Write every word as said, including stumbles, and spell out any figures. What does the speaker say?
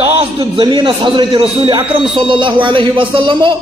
ٹاس دیُت زٔمیٖنس حضرت رسول اکرم صلی اللہ علیہ وسلم۔